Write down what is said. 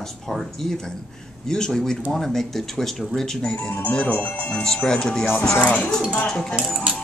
Part even. Usually we'd want to make the twist originate in the middle and spread to the outside. That's okay.